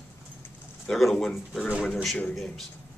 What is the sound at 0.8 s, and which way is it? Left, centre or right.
Speech, centre.